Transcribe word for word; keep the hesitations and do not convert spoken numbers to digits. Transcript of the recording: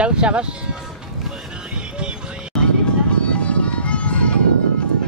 स्याबास।